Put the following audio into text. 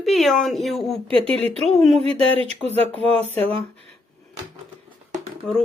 Я он і у 5-літровому відеречку заквасила.